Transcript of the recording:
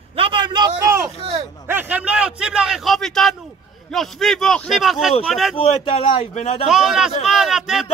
למה הם לא פה? איך הם לא יוצאים לרחוב איתנו? יושבים ואוכלים על חשבוננו. שתפו את הלייב, בן אדם. כל הזמן אתם.